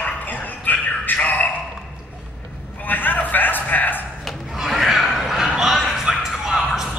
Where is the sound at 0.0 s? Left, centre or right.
Left.